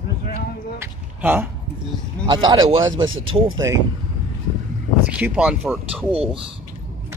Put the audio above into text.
Huh? I thought it was, but it's a tool thing. It's a coupon for tools.